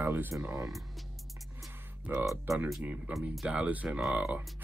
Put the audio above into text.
Dallas and Thunder's game. I mean Dallas and